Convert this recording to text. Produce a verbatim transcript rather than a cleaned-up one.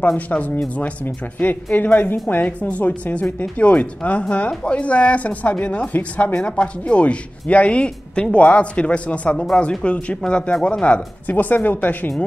Nos Estados Unidos um S vinte e um F E, ele vai vir com Exynos oitocentos e oitenta e oito. Aham, pois é, você não sabia não, fique sabendo a partir de hoje. E aí tem boatos que ele vai ser lançado no Brasil e coisa do tipo, mas até agora nada. Se você vê o teste em